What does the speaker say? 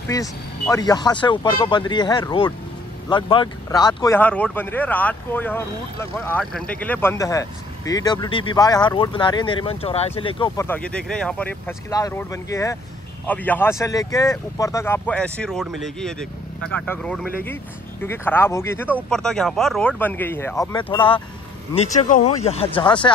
Office और यहाँ से ऊपर को बन रही है रोड। लगभग रात को यहाँ रोड बन रही है। रात को यह रूट लगभग 8 घंटे के लिए बंद है। PWD विभाग यहाँ रोड बना रही है नरीमन चौराहे से लेकर ऊपर तक। ये देख रहे हैं यहाँ पर ये first class road बन गई है। अब यहाँ से लेके ऊपर तक आपको ऐसी रोड मिलेगी, ये देखो टकाटक रोड मिलेगी, क्योंकि ख़राब हो गई थी तो ऊपर तक यहाँ पर रोड बन गई है। अब मैं थोड़ा नीचे को हूँ, यहाँ जहाँ से।